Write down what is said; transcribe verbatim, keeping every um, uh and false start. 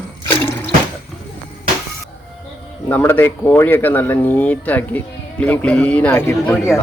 നമ്മുടെ ദേ കോഴിയൊക്കെ നല്ല നീറ്റാക്കി ക്ലീൻ ക്ലീൻ ആക്കി എടുത്തിട്ടുണ്ട്.